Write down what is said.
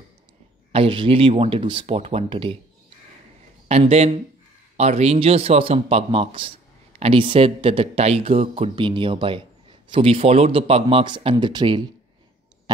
I really wanted to spot one today. And then our ranger saw some pugmarks and he said that the tiger could be nearby. So we followed the pugmarks and the trail.